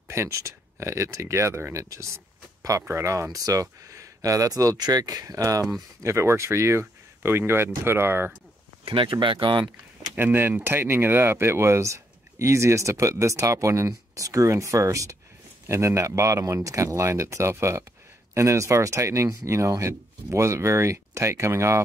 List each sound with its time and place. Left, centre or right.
0.1 s speech: right
6.0 s speech: right
8.9 s speech: right
10.1 s speech: right